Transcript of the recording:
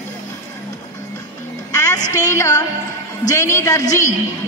As tailor, Jenny Darji.